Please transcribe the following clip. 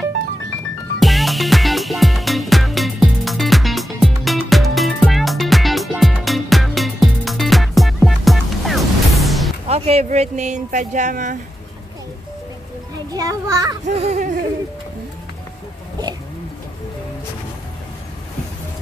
Okay, Britney in pajama. Pajama.